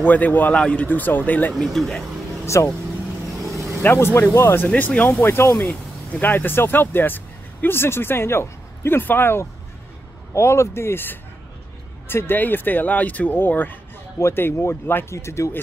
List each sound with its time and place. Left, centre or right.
0.0 s speech: left
0.6 s speech: centre
0.8 s speech: left
1.6 s speech: centre
2.4 s speech: left
3.5 s vehicle: right
3.8 s speech: left
4.7 s speech: left
5.2 s speech: left
10.3 s speech: left
14.2 s speech: left
15.0 s speech: left